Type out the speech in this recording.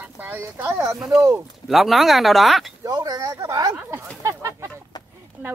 Bài cái hình mình luôn. Lột nón ra đầu đỏ. Vô nè các bạn.